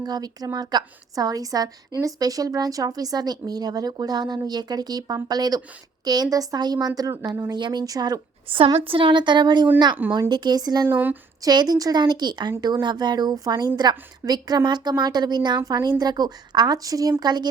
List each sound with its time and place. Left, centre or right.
0.0 s a woman's voice: right
7.5 s a woman's voice: right
9.1 s a woman's voice: right
10.8 s speech: right
11.4 s speech: right
13.4 s a woman's voice: right
15.6 s a woman's voice: right